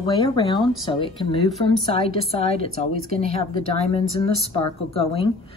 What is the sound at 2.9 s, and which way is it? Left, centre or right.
Speech, right.